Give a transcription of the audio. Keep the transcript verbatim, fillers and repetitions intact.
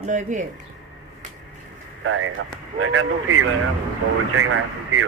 เลยพี่ ใช่ครับเหมือนกันทุกที่เลยครับผมโทรเช็คมาทุกที่